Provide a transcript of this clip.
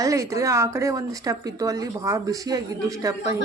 ಅಲ್ಲಿ ಐತ್ರಿ. ಆ ಕಡೆ ಒಂದು ಸ್ಟೆಪ್ ಇತ್ತು, ಅಲ್ಲಿ ಭಾಳ ಬಿಸಿಯಾಗಿದ್ದು ಸ್ಟೆಪ್.